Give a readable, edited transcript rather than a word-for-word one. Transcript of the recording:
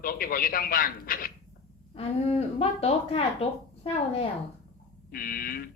ตกที่บอกอยู่ทางบ้าน อันบ่ตกค่ะ ตกเศร้าแล้ว อืม